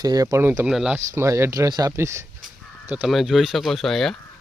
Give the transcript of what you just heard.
છે એ પણ હું તમને લાસ્ટમાં એડ્રેસ આપીશ, તો તમે જોઈ શકો છો અહીંયા.